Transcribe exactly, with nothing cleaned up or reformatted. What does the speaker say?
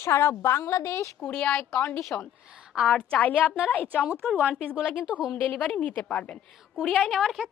সারা Bangladesh কুরিয়ায় condition. আর চাইলে আপনারা এই চমৎকার ওয়ান পিসগুলো কিন্তু হোম ডেলিভারি নিতে পারবেন। কুরিয়ায় নেওয়ার ক্ষেত্রে।